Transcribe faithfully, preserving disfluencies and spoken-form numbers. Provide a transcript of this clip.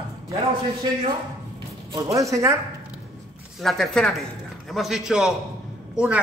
Y ahora os enseño, os voy a enseñar la tercera medida. Hemos dicho una.